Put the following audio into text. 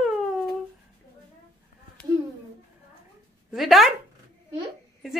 Is it done? Hmm? Is